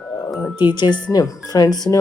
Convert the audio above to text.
ടീച്ചേഴ്സിനും ഫ്രണ്ട്സിനും.